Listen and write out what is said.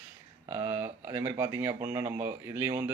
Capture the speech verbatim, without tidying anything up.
அதே மாதிரி பார்த்தீங்க அப்படின்னா நம்ம இதுலேயும் வந்து.